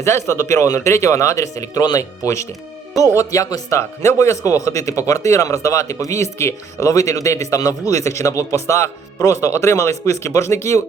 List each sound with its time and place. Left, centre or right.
0.0 s speech: left